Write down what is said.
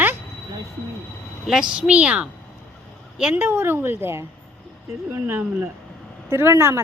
லட்சுமி. லக்ஷ்மியா? எந்த ஊர் உங்களுது? திருவண்ணாமலை. திருவண்ணாமலை.